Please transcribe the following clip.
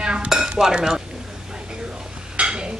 Watermelon.